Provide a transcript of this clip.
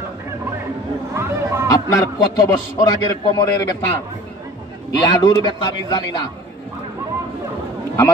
আপনার কত বছর আগের কোমরের ব্যথা, এই আডুর ব্যথা আমি জানি না। আমার।